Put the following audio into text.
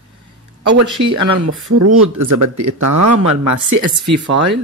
أول شيء أنا المفروض إذا بدي اتعامل مع CSV file.